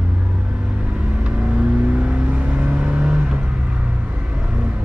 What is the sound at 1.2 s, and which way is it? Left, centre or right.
Vehicle, right.